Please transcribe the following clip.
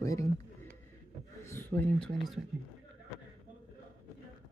Sweating. Sweating, sweating, sweating.